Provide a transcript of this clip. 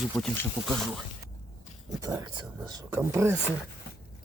Потім ще покажу. Так, це у нас що, компресор.